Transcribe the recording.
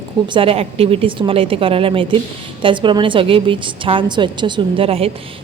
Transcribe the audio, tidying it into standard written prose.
खूप साऱ्या ॲक्टिव्हिटीज तुम्हाला इथे करायला मिळतील. त्याचप्रमाणे सगळे बीच छान, स्वच्छ, सुंदर आहेत.